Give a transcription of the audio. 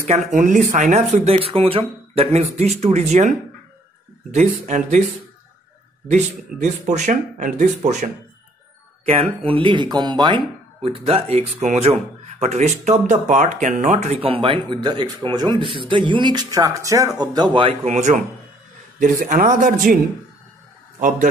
Can only synapse with the X chromosome. That means these two region, this and this, this portion and this portion can only recombine with the X chromosome, but rest of the part cannot recombine with the X chromosome. This is the unique structure of the Y chromosome. There is another gene of the